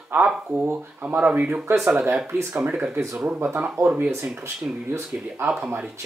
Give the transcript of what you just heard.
आपको हमारा वीडियो कैसा लगा है प्लीज़ कमेंट करके ज़रूर बताना, और भी ऐसे इंटरेस्टिंग वीडियोस के लिए आप हमारे।